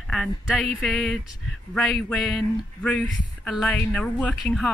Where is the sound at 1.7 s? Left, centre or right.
Centre.